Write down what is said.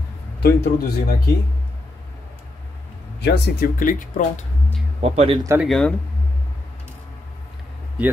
Estou introduzindo aqui. Já senti o clique, pronto. O aparelho está ligando. E é